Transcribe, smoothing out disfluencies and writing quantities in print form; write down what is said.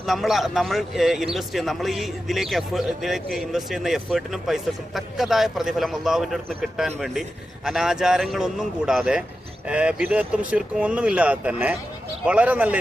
നമ്മൾ ഇൻവെസ്റ്റ് ചെയ്യുന്ന, നമ്മൾ ഈ ഇതിലേക്ക് ഇൻവെസ്റ്റ് ചെയ്യുന്ന എഫേർട്ടിനും പൈസക്കും തക്കതായ പ്രതിഫലം അള്ളാഹുവിന്റെ അടുത്ത് കിട്ടാൻ വേണ്ടി അനാചാരങ്ങളൊന്നും കൂടാതെ ബിദ്അത്തും ശിർക്കും ഒന്നുമില്ലാതെ തന്നെ വളരെ നല്ല.